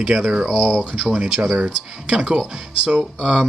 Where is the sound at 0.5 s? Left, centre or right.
Centre.